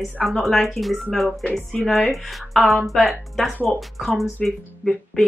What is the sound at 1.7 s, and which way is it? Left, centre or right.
Speech, centre.